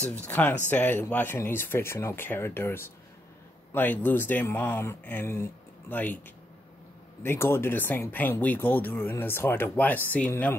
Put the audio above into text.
It's kind of sad watching these fictional characters like lose their mom and like they go through the same pain we go through, and it's hard to watch seeing them.